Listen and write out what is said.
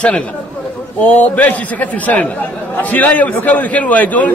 Oo beeshiisa ka tirsanayna. Siilaanyo wuxuu ka wadi kari waayey dowladda.